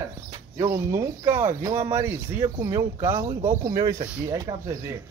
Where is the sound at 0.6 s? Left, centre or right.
Centre.